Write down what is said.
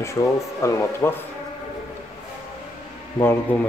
نشوف المطبخ برضو.